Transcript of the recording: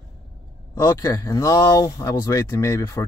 Okay, and now I was waiting maybe for